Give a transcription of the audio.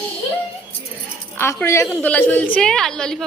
আফরোজা এখন দোলা ঝুলছে আর ললিপপ।